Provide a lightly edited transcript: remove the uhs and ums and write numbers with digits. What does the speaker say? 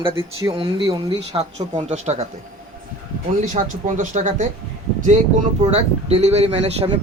আমরা দিচ্ছি অনলি 750 টাকাতে, অনলি 750 টাকাতে যে কোনো প্রোডাক্ট ডেলিভারি ম্যানের সামনে।